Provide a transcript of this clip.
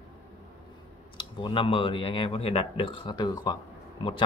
Vốn 5M thì anh em có thể đặt được từ khoảng 100.